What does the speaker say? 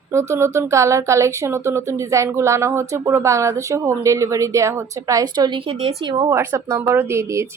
নতুন নতুন colour collection, নতুন নতুন ডিজাইনগুলো আনা হচ্ছে। পুরো বাংলাদেশে হোম ডেলিভারি দেওয়া হচ্ছে। প্রাইসটাও লিখে দিয়েছি এবং হোয়াটসঅ্যাপ নাম্বারও দিয়ে দিয়েছি।